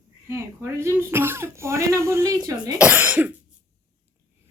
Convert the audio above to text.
হ্যাঁ, ঘরের জিনিস নষ্ট করে না বললেই চলে।